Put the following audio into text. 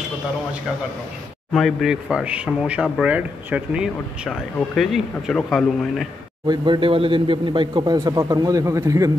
बता रहा हूँ आज क्या कर रहा हूँ। My breakfast samosa, bread, चटनी और चाय। ओके जी, अब चलो खा लूँगा इन्हें। वही बर्थडे वाले दिन भी अपनी बाइक को पहले सफा करूँगा, देखो कितनी गंदी।